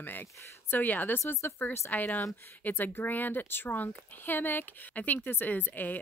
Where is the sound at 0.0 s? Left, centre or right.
Left.